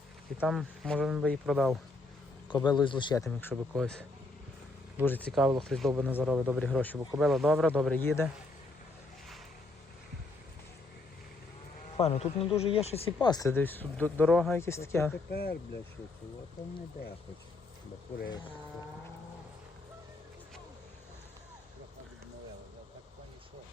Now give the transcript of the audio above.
І там, може, він би і продав кобилу із лощетом, якщо би когось дуже цікавило, хтось добре Назарові добрі гроші, бо кобила добра, добре їде. Файно, тут не дуже є щось і пасти, десь тут дорога якась таке. Тепер, блядь, що це, а там не де хоч. Бакури.